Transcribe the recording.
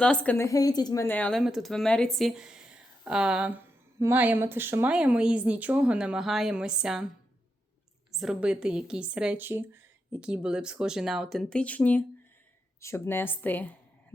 Ласка, не хейтіть мене, але ми тут в Америці маємо те, що маємо, і з нічого намагаємося зробити якісь речі, які були б схожі на аутентичні, щоб нести.